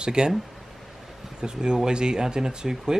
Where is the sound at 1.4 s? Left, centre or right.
Centre.